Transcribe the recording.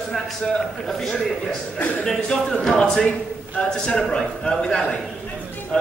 And that's officially it, yes. And then it's off to the party to celebrate with Ali.